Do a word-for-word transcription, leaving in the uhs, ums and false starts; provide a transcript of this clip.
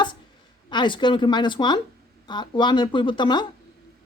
I square minus one, আর ওয়ানের পরিবর্তে আমরা।